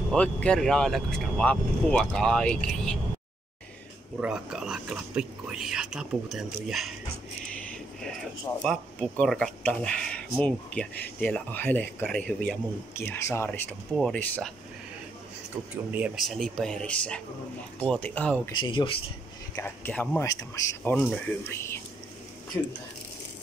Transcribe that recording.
Oikein railakasta vappua kaikille. Urakka alkaa pikkuhiljaa taputeltu ja vappu korkattaa munkkia. Siellä on helekkari hyviä munkkia saariston puodissa. Tutjunniemessä Liperissä. Puoti aukesi just. Käykkähän maistamassa. On hyviä. Kyllä.